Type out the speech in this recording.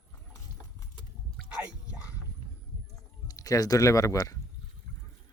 Catch ধরলে বারবার।